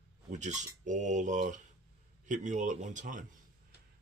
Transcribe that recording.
Would just all hit me all at one time.